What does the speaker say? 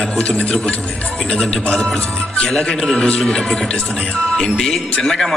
నా కూతురు నిద్రపోతుంది, విన్నదంటే బాధపడుతుంది. ఎలాగైనా 2 రోజులు మీ డబ్బులు కట్టేస్తానయ్యా. ఏంటి చిన్నగా?